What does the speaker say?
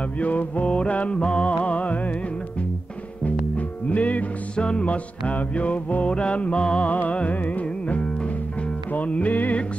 Your vote and mine. Nixon must have your vote and mine. For Nixon.